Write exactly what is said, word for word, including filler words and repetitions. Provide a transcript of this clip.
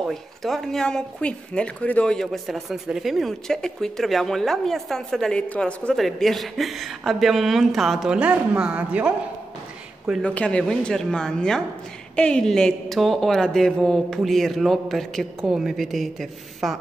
Poi torniamo qui nel corridoio, questa è la stanza delle femminucce e qui troviamo la mia stanza da letto. Ora scusate le birre, abbiamo montato l'armadio, quello che avevo in Germania, e il letto. Ora devo pulirlo perché come vedete fa